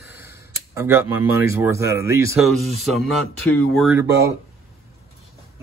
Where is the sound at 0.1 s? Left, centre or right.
Centre.